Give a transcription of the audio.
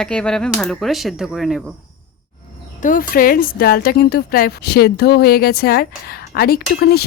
এবার আমি ভালো করে সেদ্ধ করে নেব। তো ফ্রেন্ডস, ডালটা কিন্তু প্রায় সেদ্ধ হয়ে গেছে, আর একটুখানি।